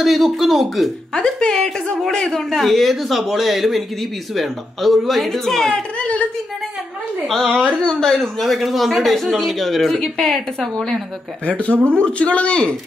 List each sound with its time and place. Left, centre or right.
0.0 s speech: centre
1.1 s a woman's voice: centre
5.7 s a woman's voice: left
7.2 s a woman's voice: centre
8.2 s a woman's voice: centre
11.4 s speech: left